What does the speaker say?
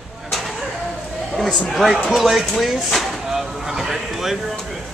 Give me some grape Kool-Aid, please. We don't have any grape Kool-Aid.